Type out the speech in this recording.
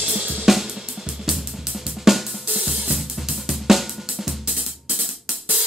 (no speech)